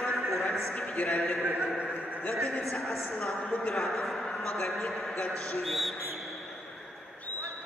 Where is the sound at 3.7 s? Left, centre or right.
Centre.